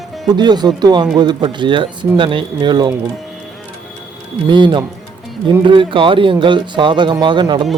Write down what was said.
புதிய சொத்து வாங்குவது பற்றிய சிந்தனை மேலோங்கும். மீனம், இன்று காரியங்கள் சாதகமாக நடந்து